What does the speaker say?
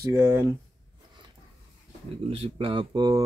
Kan. Iku si plafon.